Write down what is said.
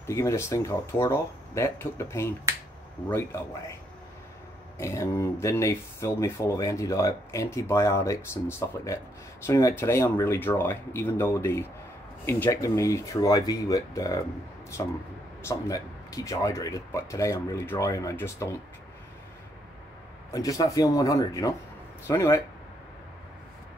They give me this thing called Toradol. That took the pain right away. And then they filled me full of antibiotics and stuff like that. So anyway, today I'm really dry, even though they injected me through IV with something that keeps you hydrated. But today I'm really dry and I'm just not feeling 100, you know? So anyway,